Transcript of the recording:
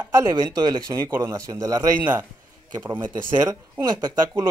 al evento de elección y coronación de la reina, que promete ser un espectáculo.